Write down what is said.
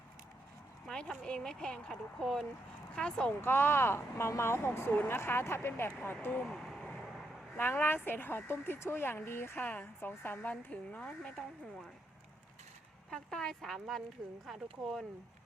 ไม้ทำเองไม่แพงค่ะทุกคน ค่าส่งก็เหมาเหมา60นะคะ ถ้าเป็นแบบห่อตุ้ม ล้างรากเสร็จห่อตุ้มทิชชู่อย่างดีค่ะ2-3 วันถึงเนาะไม่ต้องห่วง ภาคใต้3 วันถึงค่ะทุกคน